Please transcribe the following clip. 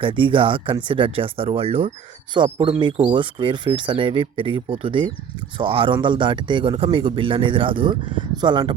గదిగా consider చేస్తారు వాళ్ళు. So అప్పుడు మీకు స్క్వేర్ ఫీట్స్ అనేవి పెరిగిపోతుంది. సో 600 దాటితే కనుక మీకు బిల్ అనేది రాదు. సో అలాంటి.